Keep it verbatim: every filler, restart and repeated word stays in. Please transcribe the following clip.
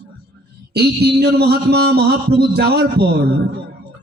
এই তিনজন মহাত্মা মহাপ্রভু যাওয়ার পর।